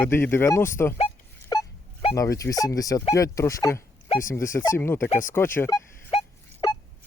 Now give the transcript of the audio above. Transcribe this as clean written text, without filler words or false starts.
VDI 90, навіть 85 трошки, 87, ну таке скоче.